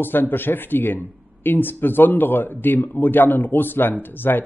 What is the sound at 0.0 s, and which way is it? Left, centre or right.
A woman's voice, left.